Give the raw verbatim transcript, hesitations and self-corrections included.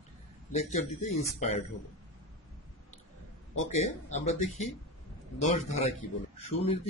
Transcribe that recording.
Lecture দিতে inspired হব। ওকে, আমরা দেখি দশ ধারা কি বলে। সুনির্দিষ্ট।